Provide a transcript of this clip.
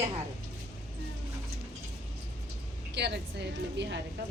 હારે. ક્યારેક જાય એટલે બિહારે.